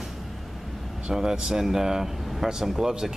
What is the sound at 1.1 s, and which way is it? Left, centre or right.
Speech, centre.